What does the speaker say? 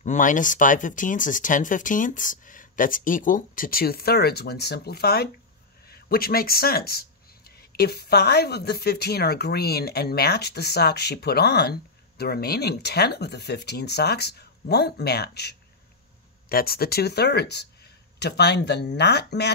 minus 5 fifteenths is 10 fifteenths. That's equal to 2/3 when simplified, which makes sense. If 5 of the 15 are green and match the socks she put on, the remaining 10 of the 15 socks won't match. That's the 2/3. To find the not matching